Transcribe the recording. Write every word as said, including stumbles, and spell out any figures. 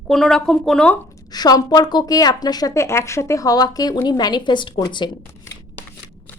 কোনো রকম কোনো সম্পর্ককে, আপনার সাথে একসাথে হওয়াকে উনি ম্যানিফেস্ট করছেন।